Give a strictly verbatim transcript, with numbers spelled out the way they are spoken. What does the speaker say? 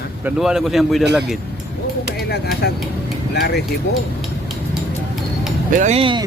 Kadua lang ko siyang Boy Dalagit. Oo, kailag asag Lari Cebu. Pero eh,